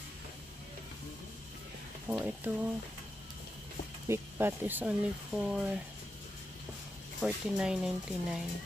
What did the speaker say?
Oh, ito. Big pot is only for 49.99.